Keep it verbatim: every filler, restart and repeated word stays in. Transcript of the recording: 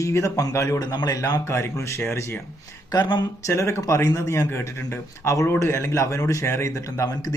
ജീവിത പങ്കാളിയോട് നമ്മൾ എല്ലാ കാര്യങ്ങളും ഷെയർ ചെയ്യണം. കാരണം ചിലരൊക്കെ പറയുന്നത് ഞാൻ കേട്ടിട്ടുണ്ട്, അവളോട് അല്ലെങ്കിൽ അവനോട് ഷെയർ ചെയ്തിട്ടുണ്ട് അവനക്ക്.